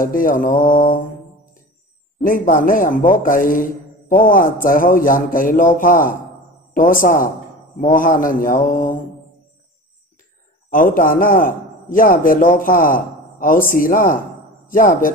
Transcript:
တႄႉယဝ်ႉၼေႃႈ။ ၼိပ်ႉပၢၼ်ႇၼႆႉ ဢမ်ႇပေႃးၵႆ ပေႃးဝႃႈၸႂ်ႁဝ်းယၢၼ်ၵႆလေႃးၽ တေႃးသ မေႃးႁၼၼ်ႉယဝ်ႉ။ ဢဝ်တႃႇၼ ယႃႉပႅတ်ႈလေႃးၽ၊ ဢဝ်သီႇလ ယႃႉပႅတ်ႈ